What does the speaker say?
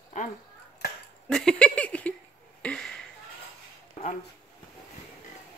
Am.